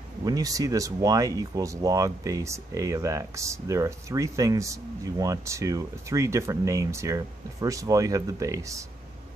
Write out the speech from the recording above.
When you see this y equals log base a of x, there are three things you want to, three different names here. First of all, you have the base.